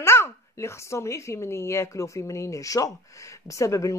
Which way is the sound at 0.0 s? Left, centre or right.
Left.